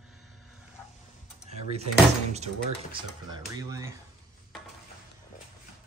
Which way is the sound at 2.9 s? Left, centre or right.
Centre.